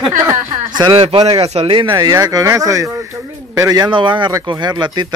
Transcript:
Solo le pone gasolina y ya con eso. Pero ya no van a recoger latita.